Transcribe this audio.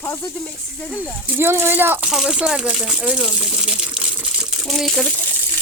Fazla demek istedim de. Videonun öyle havası var zaten. Öyle olacak video. Bunu da yıkadık.